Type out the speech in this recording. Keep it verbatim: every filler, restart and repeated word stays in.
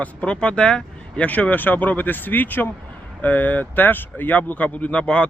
Вас пропаде. Якщо ви ще обробите свічом, е, теж яблука будуть набагато.